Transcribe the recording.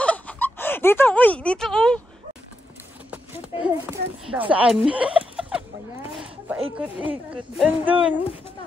Dito, uy! Dito, oh! Saan? Paikot-ikot. Andun.